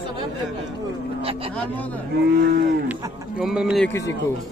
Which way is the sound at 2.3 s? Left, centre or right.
Right.